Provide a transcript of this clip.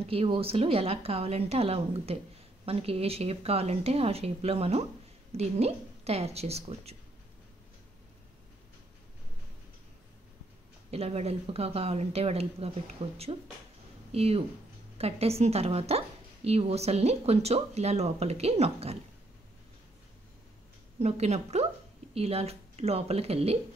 మనకి ఈ ఊసలు ఎలా కావాలంటే అలా వంగుతాయి. మనకి ఏ షేప్ కావాలంటే ఆ షేప్లో మనం దీన్ని తయారు చేసుకోవచ్చు. ఇలా వెడల్పుగా కావాలంటే వెడల్పుగా పెట్టుకోవచ్చు. ఈ కట్టేసిన తర్వాత ఈ ఊసల్ని కొంచెం ఇలా లోపలికి నొక్కాలి. నొక్కినప్పుడు ఇలా లోపలికి వెళ్ళి.